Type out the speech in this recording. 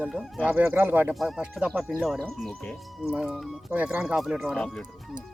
50 ఎకరాలు వాడాం. ఫస్ట్ దఫా పిండిలో వాడాం. ఓకే. మొత్తం ఎకరానికి హాఫ్ లీటర్ వాడాం. Half litre.